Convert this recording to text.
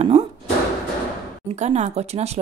ఇంకా నాకు వచ్చిన.